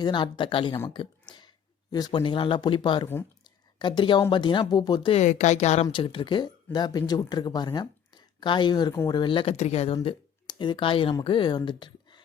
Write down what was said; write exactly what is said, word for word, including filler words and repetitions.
இது நாட்டு தக்காளி நமக்கு யூஸ் பண்ணிக்கலாம், நல்லா புளிப்பாக இருக்கும். கத்திரிக்காவும் பார்த்திங்கன்னா பூ பூத்து காய்க்க ஆரம்பிச்சுக்கிட்டு இருக்குது. இந்த பிஞ்சு விட்டுருக்கு பாருங்கள். காயும் இருக்கும். ஒரு வெள்ளை கத்திரிக்காய் இது வந்து இது காய் நமக்கு வந்துட்டுருக்கு.